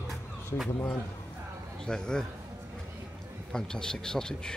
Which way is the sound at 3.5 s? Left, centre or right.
Centre.